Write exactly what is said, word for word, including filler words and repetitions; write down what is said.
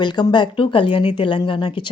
Welcome back to Kalyani Telangana kitchen.